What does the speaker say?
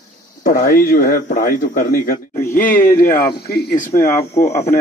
पढ़ाई जो है, पढ़ाई तो करनी करनी। तो ये एज है आपकी, इसमें आपको अपने।